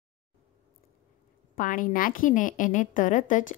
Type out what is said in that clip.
પાણી નાખીને એને તરત જ.